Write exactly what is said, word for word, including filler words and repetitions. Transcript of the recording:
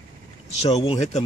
So it won't hit the